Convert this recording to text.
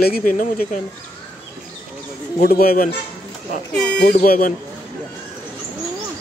लेगी फिर ना मुझे कहना। गुड बॉय बन, गुड बॉय बन।